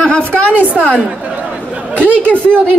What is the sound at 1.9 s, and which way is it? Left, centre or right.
Speech, left.